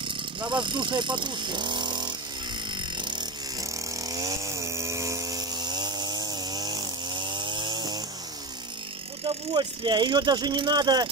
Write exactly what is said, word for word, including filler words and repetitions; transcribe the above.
На воздушной подушке. В удовольствие. Ее даже не надо.